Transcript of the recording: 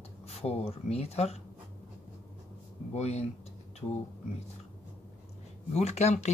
4 متر، 0.2 متر. بيقول كام.